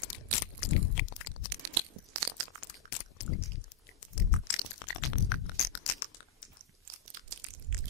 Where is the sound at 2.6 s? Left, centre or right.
Left.